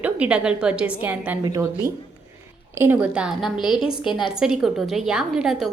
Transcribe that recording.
ಗಿಡಗಳು ಪರ್ಚೇಸ್ಗೆ ಅಂತ ಅಂದ್ಬಿಟ್ಟು ಹೋದ್ವಿ. ಏನು ಗೊತ್ತಾ, ನಮ್ಮ ಲೇಡೀಸ್ಗೆ ನರ್ಸರಿ ಕೊಟ್ಟೋದ್ರೆ ಯಾವ ಗಿಡ.